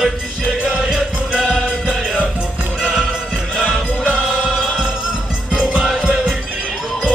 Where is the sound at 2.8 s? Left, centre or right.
Right.